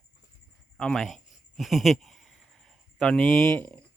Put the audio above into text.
เอาใหม่ ตอนนี้